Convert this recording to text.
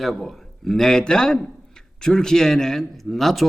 Bu. Neden? Türkiye'nin NATO